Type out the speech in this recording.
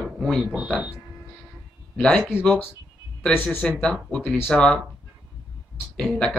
Muy importante. La Xbox 360 utilizaba la